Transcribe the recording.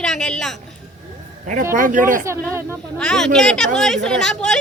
நாங்க எல்லாம். கடை 15 கடை. கேட்ட போலீஸ், நான் போலீஸ்.